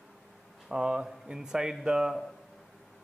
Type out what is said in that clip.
Inside the